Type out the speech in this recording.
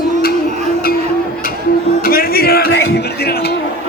വെറുതെ. വെറുതെ.